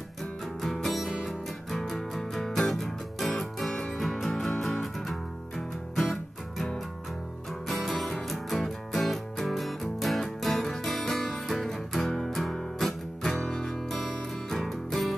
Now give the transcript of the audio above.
(no speech)